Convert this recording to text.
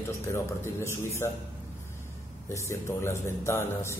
Pero a partir de Suiza es cierto que las ventanas.